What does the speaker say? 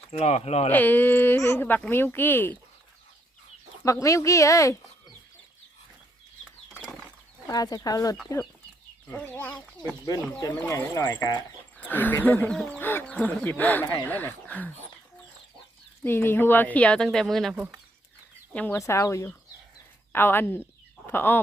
รอรอแล้ว เออบักมิวกี้ บักมิวกี้เอ้ย ว่าจะเขาหลดที่ลูก บึ้นบึ้นจนมันใหญ่นิดหน่อยกะขี่เป็นแล้วนี่ รถขีบน้อยมาให้แล้วนี่ นี่นี่หัวเขียวตั้งแต่มือนะพวก ยังหัวเศร้าอยู่ เอาอันพออ้อม